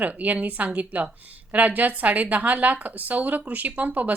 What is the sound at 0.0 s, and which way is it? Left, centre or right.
A woman's voice, right.